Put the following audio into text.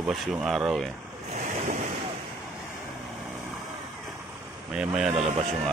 Labas yung araw eh. Maya-maya lalabas yung araw.